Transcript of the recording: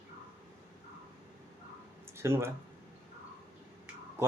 শুনবা?